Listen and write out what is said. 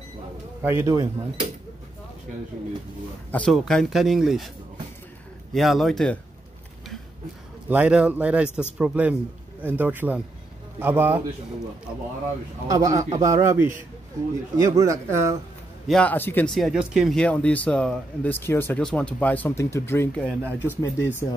How you doing, man? Ich kann nicht Englisch, Bruder. Achso, kein Englisch. Ja, Leute. Leider, leider ist das Problem in Deutschland. Aber Kurdisch, Bruder. Aber Arabisch. Aber Arabisch. Kurdisch. Yeah, Bruder. Yeah, as you can see, I just came here in this kiosk. I just want to buy something to drink, and I just met this.